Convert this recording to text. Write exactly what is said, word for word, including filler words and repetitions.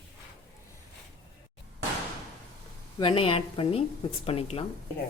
வெண்ணெய் ஆட் பண்ணி மிக்ஸ் பண்ணிக்கலாம்.